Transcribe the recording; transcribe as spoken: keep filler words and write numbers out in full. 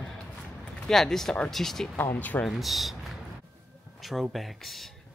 Ja, dit is de artistic entrance. Throwbacks.